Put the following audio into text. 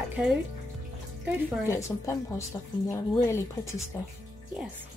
Code, go for it. Get some pen pal stuff from there, really pretty stuff. Yes.